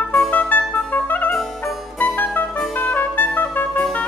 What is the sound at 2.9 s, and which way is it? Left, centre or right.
Music, left.